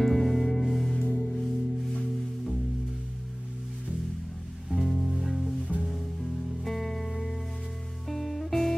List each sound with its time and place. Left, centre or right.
0.0 s music: centre
0.9 s music: centre
1.2 s music: centre
4.6 s music: centre
5.7 s music: right
6.6 s music: centre